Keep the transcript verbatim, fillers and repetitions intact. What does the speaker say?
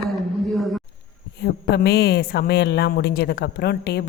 முதியோர்கள். எப்போவுமே சமையல்லாம் முடிஞ்சதுக்கப்புறம் டேபிள்.